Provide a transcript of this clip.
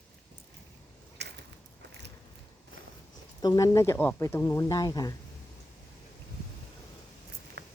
ตรงนั้นน่าจะออกไปตรงนู้นได้ค่ะ